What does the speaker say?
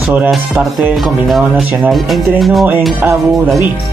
Horas, parte del combinado nacional entrenó en Abu Dhabi.